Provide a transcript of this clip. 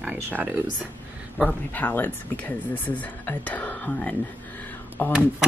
Eyeshadows or my palettes, because this is a ton. All